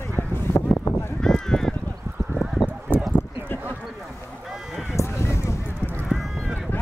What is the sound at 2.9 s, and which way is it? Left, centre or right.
Clip-clop, right.